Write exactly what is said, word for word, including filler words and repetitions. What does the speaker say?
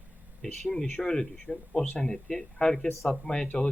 E şimdi şöyle düşün. O seneti herkes satmaya çalışıyor.